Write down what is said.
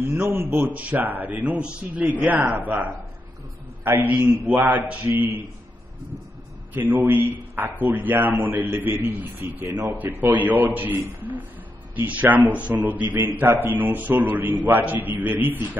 Non bocciare non si legava ai linguaggi che noi accogliamo nelle verifiche, no? Che poi oggi, diciamo, sono diventati non solo linguaggi di verifica,